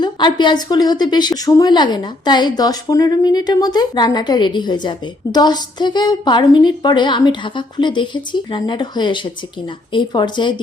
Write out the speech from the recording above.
আর পেঁয়াজকলি হতে বেশি সময় লাগে না, তাই 10-15 মিনিটের মধ্যে রান্নাটা রেডি হয়ে যাবে। 10 থেকে 12 মিনিট পরে আমি ঢাকা খুলে দেখেছি রান্নাটা হয়ে এসেছে কিনা। এই পর্যায়ে।